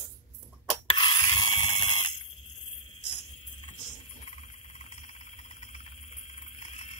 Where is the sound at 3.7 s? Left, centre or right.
Left.